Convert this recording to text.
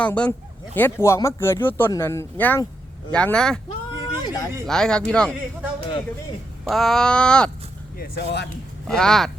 องเบิ้งเห็ดปวกมาเกิดอยู่ต้นนั่นยางยางนะ หลายครับพี่น้อง ปาด ปาด